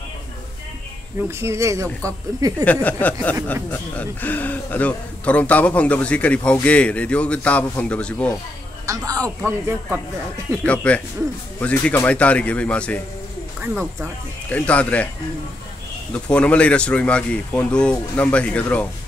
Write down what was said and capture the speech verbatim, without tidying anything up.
ꯅꯨꯡꯁꯤꯕꯗꯩ ꯑꯗꯨꯝ ꯀꯞꯄꯅꯤ। ꯑꯗꯣ ꯊꯧꯔꯝ ꯇꯥꯕ ꯐꯪꯗꯕꯁꯤ ꯀꯔꯤ ꯐꯥꯎꯒꯦ? ꯔꯦꯗꯤꯑꯣ ꯇꯥꯕ ꯐꯪꯗꯕꯁꯤꯕꯣ? ꯑꯝꯐꯥꯎ ꯐꯪꯗꯦ, ꯀꯞꯄꯦ꯫ ꯀꯞꯄꯦ꯫ ꯍꯧꯖꯤꯛꯇꯤ ꯀꯃꯥꯏꯅ ꯇꯥꯔꯤꯒꯦꯕ ꯏꯃꯥꯁꯦ? ꯀꯩꯝꯐꯥꯎ ꯇꯥꯗꯦ꯫ ꯀꯔꯤꯝ ꯇꯥꯗ꯭ꯔꯦ꯫ ꯑꯗꯣ ꯐꯣꯟ ꯑꯃ ꯂꯩꯔꯁꯤꯔꯣ ꯏꯃꯥꯒꯤ? ꯐꯣꯟꯗꯨ ꯅꯝꯕ ꯍꯩꯒꯗ꯭ꯔꯣ?